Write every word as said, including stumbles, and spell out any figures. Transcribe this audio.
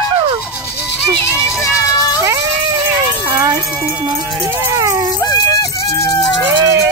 Hey! Oh, yeah.